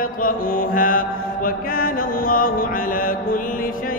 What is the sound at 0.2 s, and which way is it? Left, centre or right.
Mantra, left.